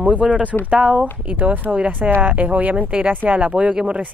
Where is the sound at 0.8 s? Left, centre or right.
Right.